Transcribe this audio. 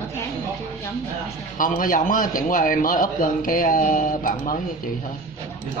Khác mà chứ giống thì sao? Không có giống á, chẳng qua em mới up lên cái bản mới cho chị thôi.